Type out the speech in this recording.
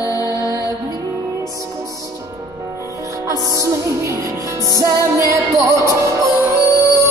Blízkosti a sny země pod.